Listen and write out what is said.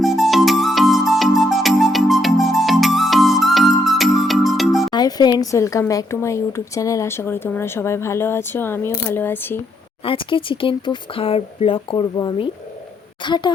Hi friends, welcome back to my YouTube channel. আশা করি তোমরা সবাই ভালো আছো, আমিও ভালো আছি। আজকে চিকেন পুফ খাওয়ার ব্লগ করব আমি। কথাটা।